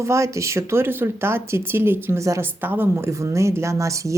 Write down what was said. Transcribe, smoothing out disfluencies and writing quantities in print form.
Забувайте, що той результат, ті цілі, які ми зараз ставимо, і вони для нас є.